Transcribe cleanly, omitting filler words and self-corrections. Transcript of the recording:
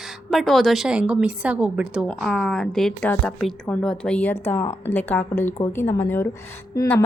But ಹೋದ ವರ್ಷ ಹೆಂಗೋ ಮಿಸ್ಸಾಗಿ ಹೋಗ್ಬಿಡ್ತು. ಆ ಡೇಟ್ ತಪ್ಪಿಟ್ಕೊಂಡು ಅಥವಾ ಇಯರ್ ಲೆಕ್ಕ ಹಾಕೋದಕ್ಕೆ ಹೋಗಿ ನಮ್ಮ ಮನೆಯವರು ನಮ್ಮ.